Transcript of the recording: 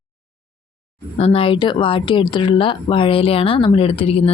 നന്നായിട്ട് വാട്ടിയെടുത്തിട്ടുള്ള വാഴയിലയാണ് നമ്മൾ എടുത്തിരിക്കുന്നത്.